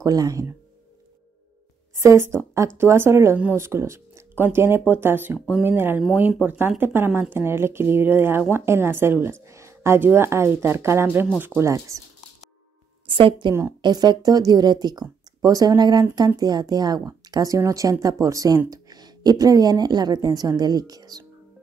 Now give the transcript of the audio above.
Colágeno. Sexto, actúa sobre los músculos. Contiene potasio, un mineral muy importante para mantener el equilibrio de agua en las células. Ayuda a evitar calambres musculares. Séptimo, efecto diurético. Posee una gran cantidad de agua, casi un 80%, y previene la retención de líquidos.